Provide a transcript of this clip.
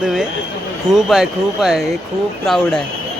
तुम्ही. खूप आहे, खूप आहे, हे खूप क्राऊड आहे.